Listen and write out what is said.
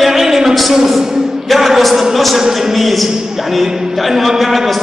يا عيني مكسوف، قاعد وسط 12 تلميذ، يعني كأنه قاعد وسط.